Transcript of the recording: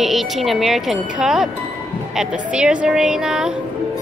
18 American Cup at the Sears Arena.